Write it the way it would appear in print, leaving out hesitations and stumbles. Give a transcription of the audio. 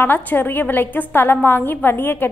ചെറിയ വിലയ്ക്ക് സ്ഥലം വാങ്ങി വലിയ.